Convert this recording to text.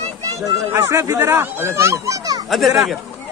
अशरफ इधर आ। अरे।